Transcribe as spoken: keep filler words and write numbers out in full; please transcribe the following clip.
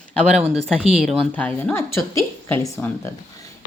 ಅವರ ಒಂದು ಸಹಿ ಇರುವಂಥ ಇದನ್ನು ಅಚ್ಚೊತ್ತಿ ಕಳಿಸುವಂಥದ್ದು.